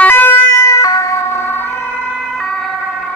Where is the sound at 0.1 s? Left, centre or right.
Left.